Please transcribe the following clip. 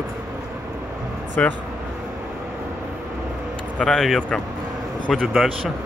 Цех. Вторая ветка уходит дальше.